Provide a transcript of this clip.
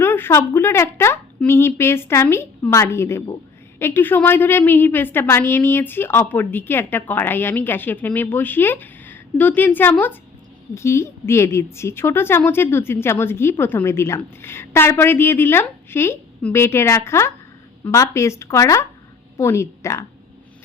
সবগুলোর একটা মিহি পেস্ট আমি বানিয়ে নেব। একটু সময় ধরে মিহি পেস্টটা বানিয়ে নিয়েছি। অপর দিকে একটা কড়াই আমি গ্যাসের ফ্লেমে বসিয়ে 2-3 চামচ ঘি দিয়ে দিচ্ছি। ছোট চামচের 2-3 চামচ ঘি প্রথমে দিলাম। তারপরে দিয়ে দিলাম সেই বেটে রাখা বা পেস্ট করা পনিরটা।